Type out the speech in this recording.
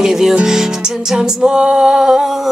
Give you 10 times more.